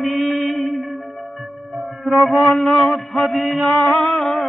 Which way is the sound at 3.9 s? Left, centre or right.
Centre.